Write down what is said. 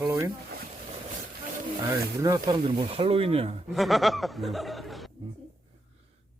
할로윈? 아이, 우리나라 사람들은 뭘 할로윈이야. 응.